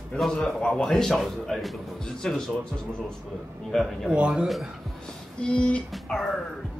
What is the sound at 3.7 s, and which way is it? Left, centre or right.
Speech, centre.